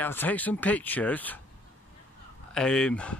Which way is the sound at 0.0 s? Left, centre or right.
Centre.